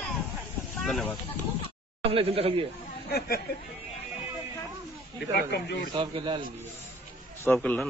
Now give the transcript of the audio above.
धन्यवाद। सबके। सबके।